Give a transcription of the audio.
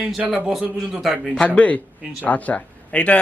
ইনশাআল্লাহ বছর পর্যন্ত থাকবে। থাকবে? ইনশাআল্লাহ। আচ্ছা। এটা।